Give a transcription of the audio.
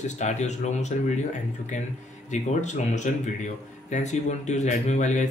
Start your slow motion video and you can record slow motion video. Friends, you want to use Redmi mobile guys.